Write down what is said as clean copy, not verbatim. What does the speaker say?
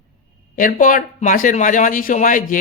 এরপর মাসের মাঝামাঝি সময় যে